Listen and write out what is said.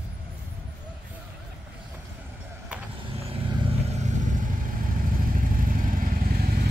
(no speech)